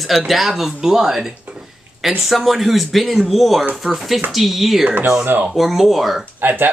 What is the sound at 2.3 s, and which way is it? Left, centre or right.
Speech, centre.